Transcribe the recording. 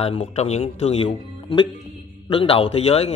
Một trong những thương hiệu mic đứng đầu thế giới.